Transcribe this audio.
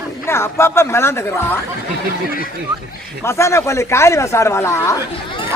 என்ன அப்பப்ப மிளாந்துக்கிறான்? மசானா கொல்லி காலி வாசாடுவாளா?